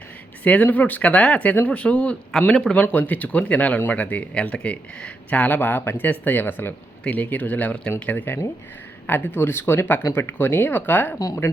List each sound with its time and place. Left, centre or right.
0.4 s speech: centre
2.8 s speech: left